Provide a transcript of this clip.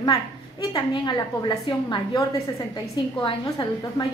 Mar, y también a la población mayor de 65 años, adultos mayores.